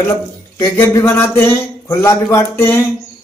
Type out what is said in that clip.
मतलब पैकेट भी बनाते हैं, खुला भी बांटते हैं।